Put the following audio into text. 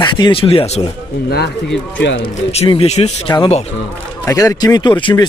Naqdiga nechi pul deyapsiz uni? Naqdiga 3,5. 3500 kami bor. Akalar, 2004 3500.